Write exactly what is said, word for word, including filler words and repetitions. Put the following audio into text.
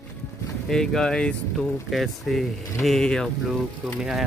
Hey guys, तो कैसे हैं आप लोग? तो मैं आया।